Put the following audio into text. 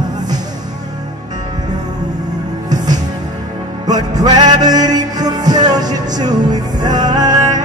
But gravity compels you to ignite.